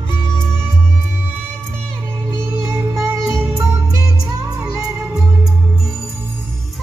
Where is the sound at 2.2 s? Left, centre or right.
Right.